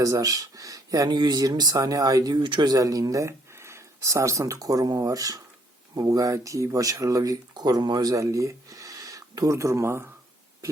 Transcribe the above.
Yazar. Yani 120 saniye ID 3 özelliğinde sarsıntı koruma var. Bu gayet iyi, başarılı bir koruma özelliği. Durdurma.